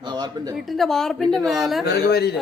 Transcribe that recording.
വീട്ടിന്റെ വാർപ്പിന്റെ മേലെ.